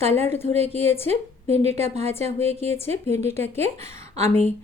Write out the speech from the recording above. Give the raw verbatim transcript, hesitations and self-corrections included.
Colour ধরে গিয়েছে, ভেন্ডিটা ভাজা হয়ে গিয়েছে। ভেন্ডিটাকে আমি